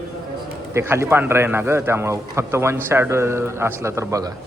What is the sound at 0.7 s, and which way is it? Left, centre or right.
A man's voice, centre.